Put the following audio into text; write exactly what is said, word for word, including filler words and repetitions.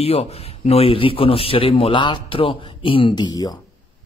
Dio, noi riconosceremo l'altro in Dio.